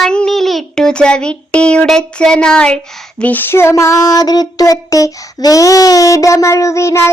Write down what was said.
മണ്ണിലിട്ടു ചവിട്ടിയുടച്ച നാൾ വിശ്വമാതൃത്വത്തെ വേദമഴുവിനാൽ.